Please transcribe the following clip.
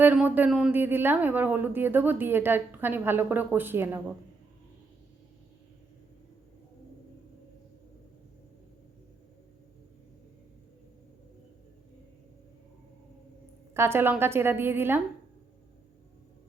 এর মধ্যে নুন দিয়ে দিলাম, এবার হলুদ দিয়ে দেবো, দিয়ে এটা একটুখানি ভালো করে কষিয়ে নেব। কাঁচা লঙ্কা চেরা দিয়ে দিলাম।